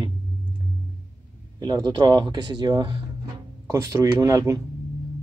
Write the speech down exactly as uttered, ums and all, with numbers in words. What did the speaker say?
El arduo trabajo que se lleva construir un álbum.